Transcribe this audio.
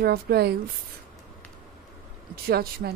Of Grails, Judgment.